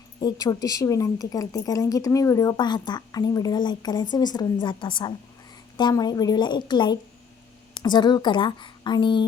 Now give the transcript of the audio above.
एक छोटीशी विनंती करते, कारण की तुम्ही व्हिडिओ पाहता आणि व्हिडिओला लाईक करायचं विसरून जात असाल, त्यामुळे व्हिडिओला एक लाईक जरूर करा आणि.